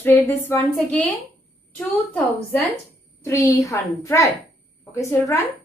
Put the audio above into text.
Read this once again. 2300. Okay, children.